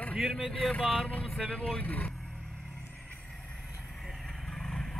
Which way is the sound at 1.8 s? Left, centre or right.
Left.